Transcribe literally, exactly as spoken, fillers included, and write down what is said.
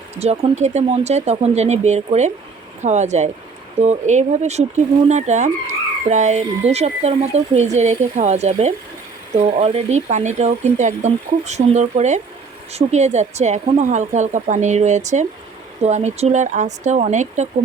যখন খেতে মন চায় তখন জানি বের করে খাওয়া যায়। তো এইভাবে শুটকি ভুনাটা প্রায় দু সপ্তাহের মতো ফ্রিজে রেখে খাওয়া যাবে। তো অলরেডি পানিটাও কিন্তু একদম খুব সুন্দর করে শুকিয়ে যাচ্ছে, এখনও হালকা হালকা পানি রয়েছে। তো আমি চুলার আঁচটাও অনেকটা কম।